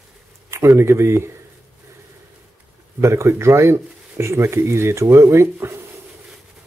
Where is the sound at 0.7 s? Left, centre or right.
Right.